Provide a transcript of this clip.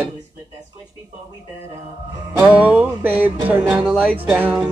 Oh, babe, turn down the lights down.